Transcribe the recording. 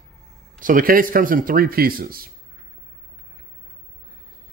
So the case comes in three pieces.